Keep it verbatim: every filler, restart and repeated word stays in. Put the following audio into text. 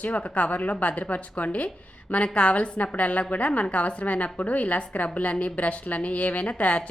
ఒక కవర్లో భద్రపరచుకోండి. మనకు కావలసినప్పుడల్లా కూడా మనకు అవసరమైనప్పుడు ఇలా స్క్రబ్బులని, బ్రష్లని ఏవైనా తయారు.